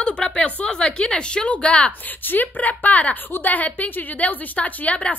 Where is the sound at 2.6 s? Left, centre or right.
Left.